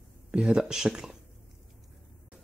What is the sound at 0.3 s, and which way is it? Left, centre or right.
Speech, centre.